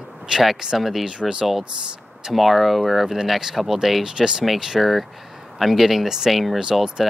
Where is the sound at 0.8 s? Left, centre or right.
Centre.